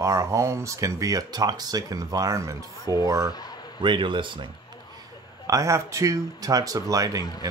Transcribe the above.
Our homes can be a toxic environment for radio listening. I have two types of lighting in